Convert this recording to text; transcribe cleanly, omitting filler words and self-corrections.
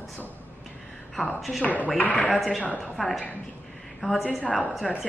送。好，这是我唯一的要介绍的头发的产品。然后接下来我就要介